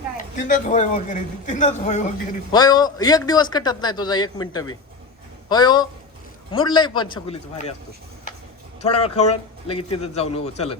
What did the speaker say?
तिनंच होय वगैरे, तिनंच होय वगैरे. होय हो, एक दिवस कटत नाही तुझा एक मिनिट बी. होय हो, मुडलंय पण छकुलीच भारी असतो. थोडा वेळ खवळण, लगेच तिथंच जाऊन उभं चलन.